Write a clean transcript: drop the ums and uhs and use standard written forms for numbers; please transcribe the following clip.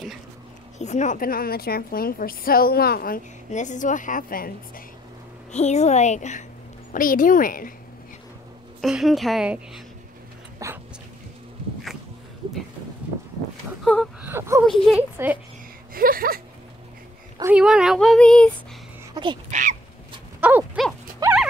He's not been on the trampoline for so long, and this is what happens. He's like, what are you doing? Okay. Oh, he hates it. Oh, you want out, puppies? Okay. Oh, there.